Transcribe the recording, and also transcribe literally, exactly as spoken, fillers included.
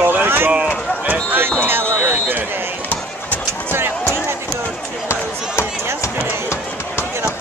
Let it go. Bad I'm kickoff. Very bad. today. So we had to go to Lowe's again yesterday to get a